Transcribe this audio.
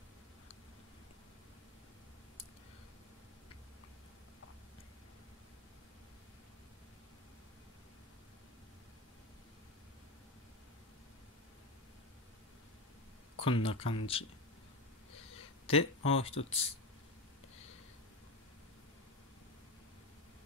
こんな感じ。で、もう一つ。